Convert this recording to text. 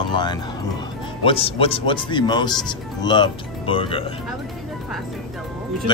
Online. What's the most loved burger? I would say the classic double.